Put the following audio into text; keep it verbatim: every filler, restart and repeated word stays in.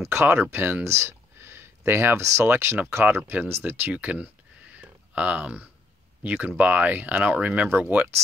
Cotter pins. They have a selection of cotter pins that you can um, you can buy. I don't remember what.